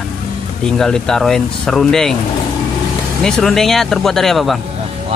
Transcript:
Tinggal ditaruhin serundeng. Ini serundengnya terbuat dari apa, Bang?